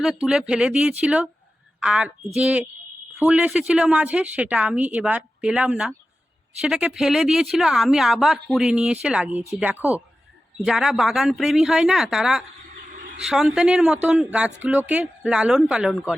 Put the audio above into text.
তুলে ফেলে দিয়েছিল, আর যে ফুল এসেছিল মাঝে সেটা আমি এবার পেলাম না, সেটাকে ফেলে দিয়েছিল, আমি আবার কুড়ি নিয়ে এসে লাগিয়েছি। দেখো, যারা বাগান প্রেমী হয় না, তারা সন্তানের মতন গাছগুলোকে লালন পালন করে।